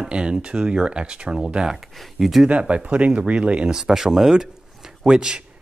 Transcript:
End to your external DAC. You do that by putting the relay in a special mode, which